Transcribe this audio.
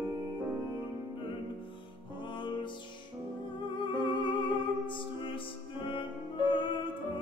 Als schönstes dämmert.